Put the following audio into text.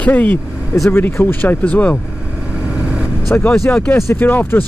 key is a really cool shape as well. So guys, yeah, I guess if you're after a